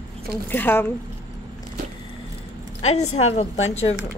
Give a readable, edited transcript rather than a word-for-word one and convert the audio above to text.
Some gum. I just have a bunch of